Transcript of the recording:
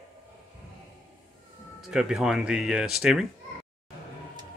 Let's go behind the steering.